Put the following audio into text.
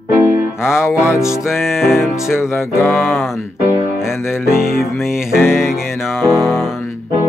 I watch them till they're gone, and they leave me hanging on.